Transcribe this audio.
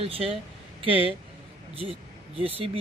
છે કે જેસીબી.